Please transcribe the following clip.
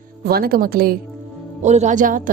வணக்கம் மக்களே. ஒரு ராஜா.